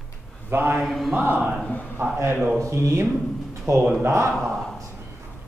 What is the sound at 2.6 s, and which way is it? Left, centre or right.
Speech, right.